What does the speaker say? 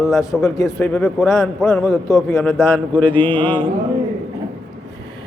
আল্লাহ সকলকে সেইভাবে কোরআন পড়ার মতো তৌফিক আমরা দান করে দিন।